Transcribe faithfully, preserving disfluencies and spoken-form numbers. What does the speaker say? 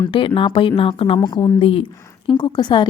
అంటే నాపై నాకు నమ్మకం ఉంది. ఇంకొకసారి.